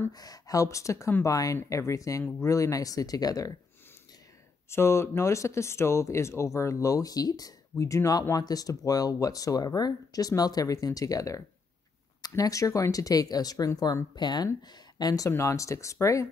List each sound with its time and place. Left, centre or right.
0.1 s speech: left
4.6 s speech: left
7.7 s speech: left
14.1 s speech: left
15.3 s speech: left